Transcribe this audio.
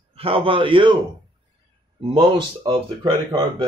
How about you? Most of the credit card